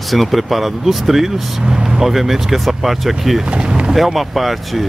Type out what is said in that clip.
Sendo preparado dos trilhos. Obviamente que essa parte aqui é uma parte